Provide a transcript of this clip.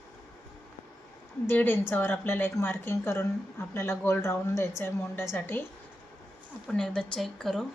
1.5 इंचावर आपल्याला एक मार्किंग करून आपल्याला गोल राऊंड द्यायचा आहे मोंड्यासाठी. आपण एकदा चेक करू.